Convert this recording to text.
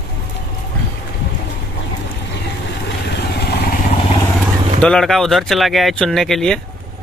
दो लड़का उधर चला गया है चुनने के लिए।